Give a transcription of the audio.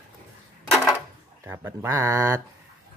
Dapat 4.